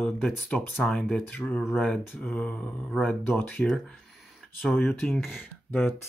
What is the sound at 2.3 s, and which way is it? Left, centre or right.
Mantra, centre.